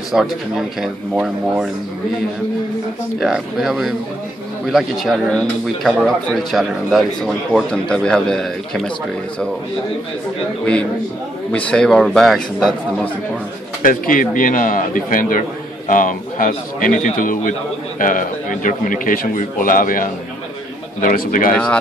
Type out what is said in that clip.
Start to communicate more and more, and we like each other and we cover up for each other, and that is so important that we have the chemistry. So we save our backs, and that's the most important. Petke being a defender has anything to do with your communication with Olave and the rest of the guys?